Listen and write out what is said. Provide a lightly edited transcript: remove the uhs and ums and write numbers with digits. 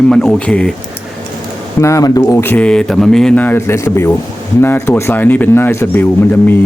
มันโอเค หน้ามันดูโอเค แต่มันไม่ใช่หน้า SW หน้าตัวซ้ายนี่เป็นหน้า SW มันจะมี